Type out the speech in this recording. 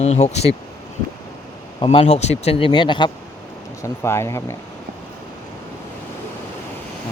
60 ประมาณ 60 เซนติเมตรนะครับ สันฝายนะครับเนี่ย